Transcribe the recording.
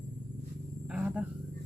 À ta.